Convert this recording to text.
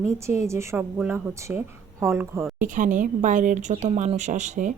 নিচে এই যে সবগুলা হচ্ছে হল ঘর। এখানে বাইরের যত মানুষ আসে।